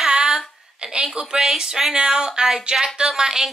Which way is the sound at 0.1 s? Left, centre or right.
Right.